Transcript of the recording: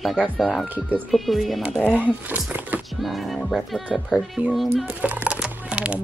Like I said, I'll keep this Poo-Pourri in my bag. My replica perfume. I have a